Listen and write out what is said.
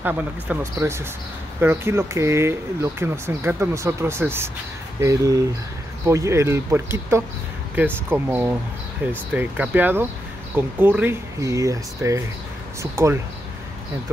Ah, bueno, aquí están los precios. Pero aquí lo que nos encanta a nosotros es el pollo, el puerquito, que es como capeado con curry y su col. Entonces,